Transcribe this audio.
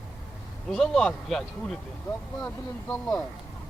Ну залазь, блядь, хули ты. Давай, блин, залазь.